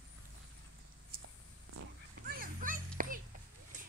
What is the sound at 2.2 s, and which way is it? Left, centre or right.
Children playing, right.